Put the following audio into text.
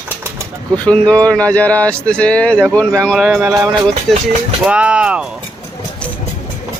খুব সুন্দর নাজারা আসতেছে, দেখুন ব্যাঙ্গালোরের মেলা আমরা ঘুরতেছি। ওয়াও।